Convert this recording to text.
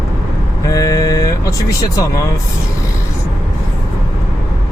Oczywiście co, no.